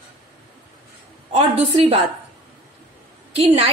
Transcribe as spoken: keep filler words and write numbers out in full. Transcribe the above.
और दूसरी बात कि नाइट।